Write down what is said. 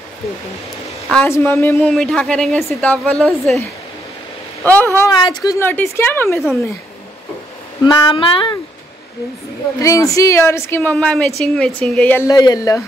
आज मम्मी मुंह मीठा करेंगे सीताफलों से। ओहो, आज कुछ नोटिस किया मम्मी तुमने? मामा, प्रिंसी और उसकी मम्मा मैचिंग मैचिंग है, येलो येलो।